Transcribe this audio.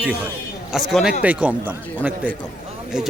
হয়। আজকে অনেকটাই কম দাম, অনেকটাই কম। এই।